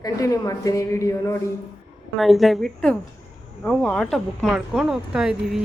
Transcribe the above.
Continue ಮಾಡ್ತೀನಿ video ನೋಡಿ. ಇಲ್ಲೇ ಬಿಟ್ಟು ನಾವು ಆಟೋ ಬುಕ್ ಮಾಡ್ಕೊಂಡು ಹೋಗ್ತಾ ಇದ್ದೀವಿ.